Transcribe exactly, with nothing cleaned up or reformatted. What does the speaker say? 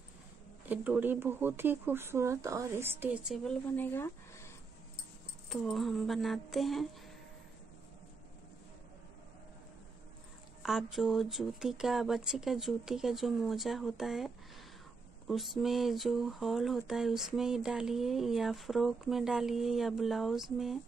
ये डोरी बहुत ही खूबसूरत और स्ट्रेचेबल बनेगा। तो हम बनाते हैं। आप जो जूती का, बच्चे का जूती का जो मोजा होता है उसमें जो हॉल होता है उसमें ही डालिए, या फ्रॉक में डालिए, या ब्लाउज में।